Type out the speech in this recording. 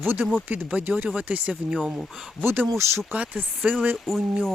Будемо підбадьорюватися в ньому, будемо шукати сили у ньому.